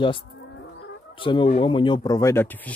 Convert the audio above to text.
Just tuseme wewe mwenyewe provide artificial.